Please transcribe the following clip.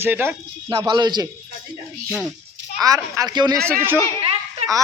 এটা না ভালো হয়েছে। আর আর কেউ নিয়ে এসছো কিছু?